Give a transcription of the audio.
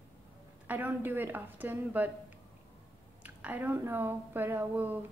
I don't do it often, but I don't know, but I will.